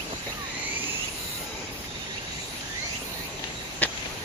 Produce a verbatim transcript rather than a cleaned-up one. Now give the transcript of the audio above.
(no speech)